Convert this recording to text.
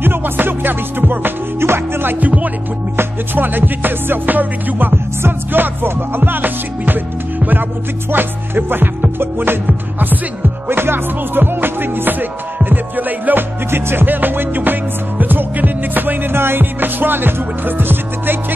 You know I still carries the burden. You acting like you want it with me. You're trying to get yourself murdered. You my son's godfather. A lot of shit we've been through, but I won't think twice if I have to put one in you. I send you where gospel's the only thing you sing. And if you lay low, you get your halo and your wings. The talking and explaining, I ain't even trying to do it, 'cause the shit that they kick.